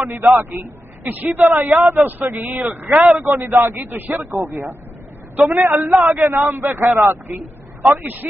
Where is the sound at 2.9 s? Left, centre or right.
Centre.